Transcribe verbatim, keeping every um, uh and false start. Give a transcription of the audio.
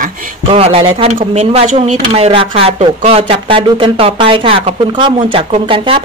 ก็หลายๆท่านคอมเมนต์ว่าช่วงนี้ทำไมราคาตกก็จับตาดูกันต่อไปค่ะ ขอบคุณข้อมูลจากกรมการค้า